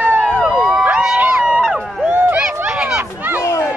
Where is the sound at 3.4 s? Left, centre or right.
Left.